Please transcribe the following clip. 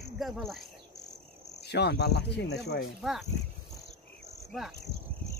قبل أحسن. شلون بالله احكي لنا شوية. باع.